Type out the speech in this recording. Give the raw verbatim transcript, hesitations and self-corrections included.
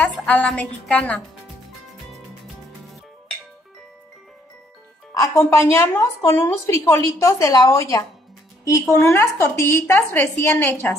A la mexicana. Acompañamos con unos frijolitos de la olla y con unas tortillitas recién hechas.